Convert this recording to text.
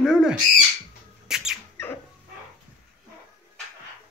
Öyle.